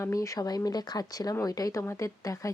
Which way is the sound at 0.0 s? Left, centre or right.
Left.